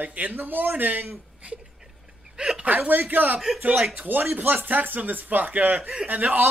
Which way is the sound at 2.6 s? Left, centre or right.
Right.